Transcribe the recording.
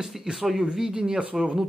И свое видение, свое внутреннее.